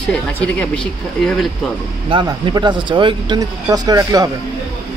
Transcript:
নাকি এটাকে বেশি এইভাবে লিখতে হবে? না না, নিপে টাচ হচ্ছে, ওই একটু ক্রস করে রাখলে হবে।